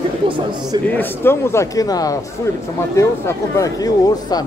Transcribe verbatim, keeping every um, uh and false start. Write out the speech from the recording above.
Estamos aqui na S U R B de São Mateus, acompanhando aqui o orçamento.